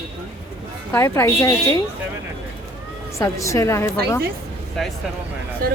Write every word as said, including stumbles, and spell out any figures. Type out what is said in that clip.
काय प्राईस आहे याची? सेवन हंड्रेड. सातशेला आहे बघा. साईज सर्व मिळणार.